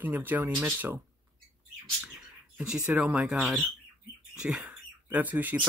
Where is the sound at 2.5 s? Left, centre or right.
Centre.